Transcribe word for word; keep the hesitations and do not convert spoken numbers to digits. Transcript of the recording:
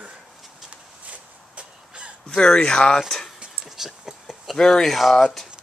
Very hot. Very hot.